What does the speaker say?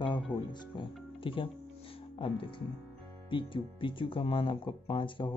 का whole square, ठीक है। अब देख लेंगे PQ का मान आपका 5 का।